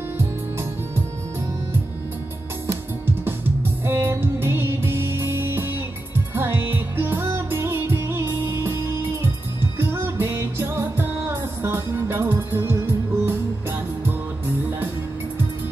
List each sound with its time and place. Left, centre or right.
3.8 s music: right